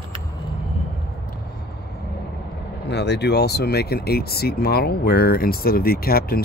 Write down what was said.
Now they do also make an 8-seat model where instead of the captain